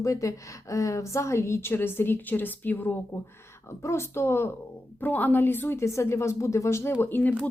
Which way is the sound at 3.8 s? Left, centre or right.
Left.